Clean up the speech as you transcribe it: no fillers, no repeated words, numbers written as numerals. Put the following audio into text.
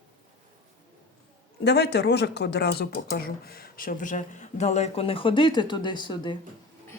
Давайте рожик одразу покажу, щоб вже далеко не ходити туди-сюди.